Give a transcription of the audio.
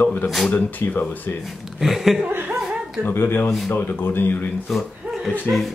Dog with the golden teeth, I would say. No, because the other one dog with the golden urine. So actually,